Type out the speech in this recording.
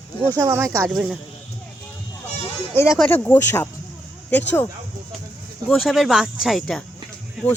গোসাপ আমায় কাটবে না। এই দেখো একটা গোসাপ, দেখছো? গোসাপের বাচ্চা এটা।